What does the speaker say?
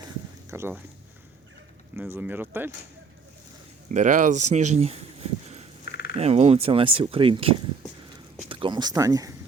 Казали. Внизу Міротель. Дерева засніжені. Вулиця Лесі Українки. В такому стані.